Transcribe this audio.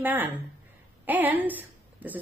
Man. And this is